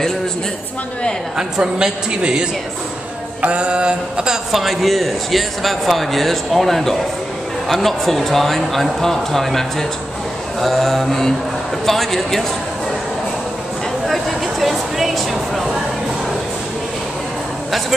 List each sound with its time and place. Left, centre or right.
1.6 s a man's voice: centre
3.4 s mantra: right
4.5 s speech: centre
14.0 s a sound: centre